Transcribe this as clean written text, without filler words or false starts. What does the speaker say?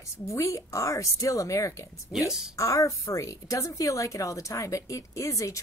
We are still Americans. We are free. It doesn't feel like it all the time, but it is a